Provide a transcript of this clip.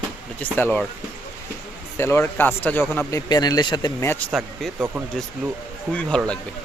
এটা হচ্ছে সালোয়ার। সালোয়ার কাজটা যখন আপনি প্যানেলের সাথে ম্যাচ থাকবে তখন ড্রেসগুলো খুবই ভালো লাগবে।